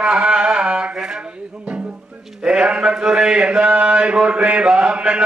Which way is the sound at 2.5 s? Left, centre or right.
Centre.